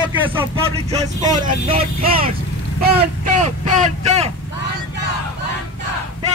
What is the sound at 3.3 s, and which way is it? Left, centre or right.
Speech, right.